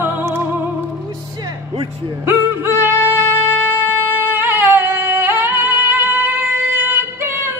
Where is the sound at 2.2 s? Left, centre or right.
Right.